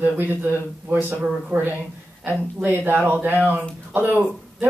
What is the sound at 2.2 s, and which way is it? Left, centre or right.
Speech, right.